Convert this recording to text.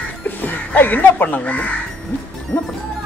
என்ன பண்ணாங்க? என்ன பண்ணாங்க?